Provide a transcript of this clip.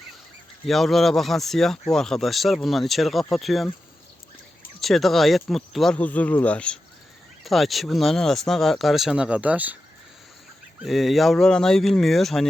Yavrulara bakan siyah bu arkadaşlar. Bundan içeri kapatıyorum. İçeride gayet mutlular, huzurlular. Ta ki bunların arasına karışana kadar. Yavrular anayı bilmiyor. Hani.